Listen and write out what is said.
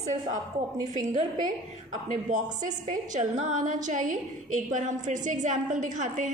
सिर्फ आपको अपनी फिंगर पे, अपने बॉक्सेस पे चलना आना चाहिए। एक बार हम फिर से एग्जाम्पल दिखाते हैं।